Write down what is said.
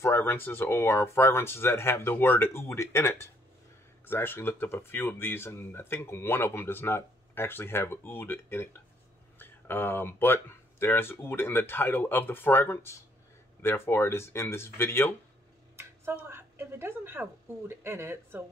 Fragrances or fragrances that have the word oud in it. Because I actually looked up a few of these and I think one of them does not actually have oud in it. But there's oud in the title of the fragrance. Therefore, it is in this video. So if it doesn't have oud in it, so